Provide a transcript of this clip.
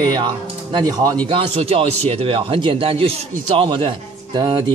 呀，那你好，你刚刚说叫我写对不对？很简单，就一招嘛，对。哒。